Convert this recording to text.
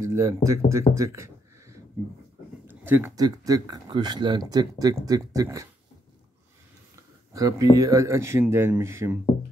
Tık tık tık. Tık tık tık kuşlar tık tık tık tık. Kapıyı açın dermişim.